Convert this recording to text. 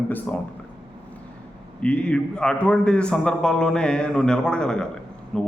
కనిపిస్తూ ఉంటుంది. అటువంటి సందర్భాల్లోనే నువ్వు నిలబడగలగాలి. నువ్వు.